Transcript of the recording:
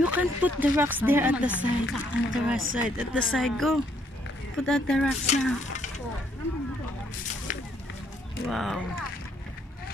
You can put the rocks there at the side. At the right side. At the side, go. Put out the rocks now. Wow.